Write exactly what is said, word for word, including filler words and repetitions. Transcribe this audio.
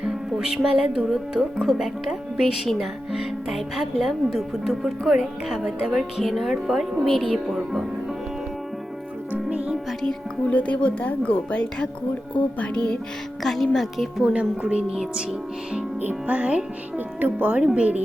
পৌষমেলা দূরত্ব খুব একটা বেশি না, তাই ভাবলাম দুপুর দুপুর করে খাবার দাবার খেয়ে নেওয়ার পর বেরিয়ে পড়ব। প্রথমেই বাড়ির কুলদেবতা গোপাল ঠাকুর ও বাড়ির কালীমাকে প্রণাম করে নিয়েছি। এবার একটু পর বেরিয়ে।